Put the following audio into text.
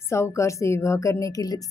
साहूकार से विवाह करने के।